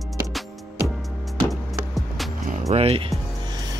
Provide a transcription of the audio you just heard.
All right.